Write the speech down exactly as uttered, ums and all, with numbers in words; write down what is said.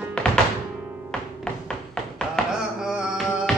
(no speech)